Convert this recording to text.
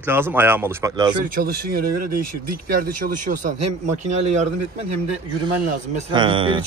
Lazım, ayağa mı alışmak lazım? Şöyle çalıştığın yere göre değişir. Dik bir yerde çalışıyorsan hem makineyle yardım etmen hem de yürümen lazım. Mesela dik bir yere